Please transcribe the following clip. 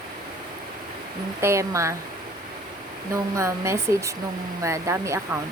Yung tema nung message nung dummy account.